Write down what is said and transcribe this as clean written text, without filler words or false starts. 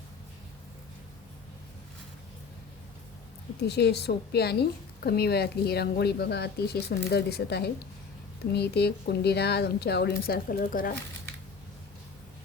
अतिशय सोपी आणि कमी वेळातली ही रांगोळी बघा, अतिशय सुंदर दिसत आहे. तुम्ही इथे कुंडीला तुमच्या आवडीनुसार कलर करा.